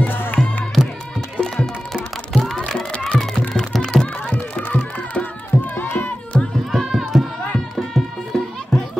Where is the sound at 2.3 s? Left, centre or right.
Centre.